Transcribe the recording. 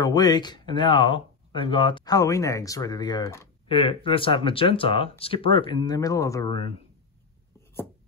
A week, and now they've got Halloween eggs ready to go. Here, let's have Magenta skip rope in the middle of the room.